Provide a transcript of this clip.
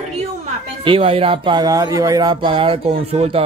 Iba a ir a pagar consulta.